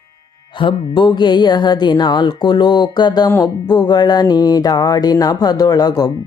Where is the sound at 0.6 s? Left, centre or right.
Left.